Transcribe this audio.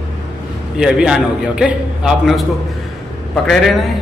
ये अभी ऑन हो गया। ओके, आपने उसको पकड़े रहना है।